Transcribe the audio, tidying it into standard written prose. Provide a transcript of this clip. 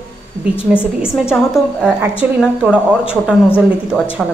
बीच में से भी। इसमें चाहो तो एक्चुअली ना थोड़ा और छोटा नोज़ल लेती तो अच्छा लगता।